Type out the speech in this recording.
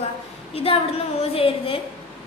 ഇത് അവിടുന്ന് മൂവ് ചെയ്യരുത്.